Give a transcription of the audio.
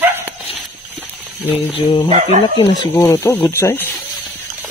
Medyo malaki-laki na siguro to. Good size.